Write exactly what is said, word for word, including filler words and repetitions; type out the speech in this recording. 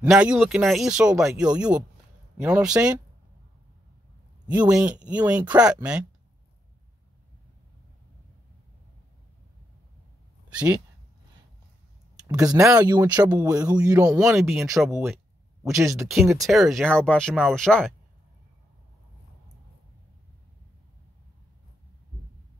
Now you looking at Esau like, yo, you a, you know what I'm saying? You ain't, you ain't crap, man. See? Because now you in trouble with who you don't want to be in trouble with, which is the King of Terrors, Yahweh Bashem Shai.